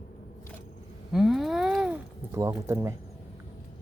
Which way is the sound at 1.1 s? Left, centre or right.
Centre.